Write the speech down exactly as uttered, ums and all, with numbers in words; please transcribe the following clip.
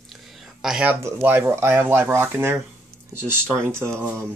I have live I have live rock in there. It's just starting to um,